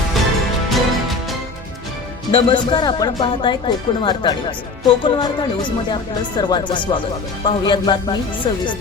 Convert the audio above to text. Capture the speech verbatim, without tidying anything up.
नमस्कार, आपण पाहताय कोकण वार्ता न्यूज. कोकण वार्ता न्यूज मध्ये आपलं सर्वांचं स्वागत. पाहुयात बातमी सविस्तर.